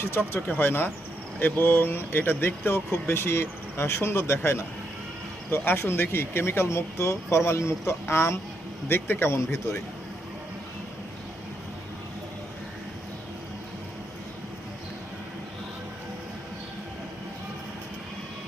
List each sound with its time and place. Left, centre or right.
0.0 s speech: left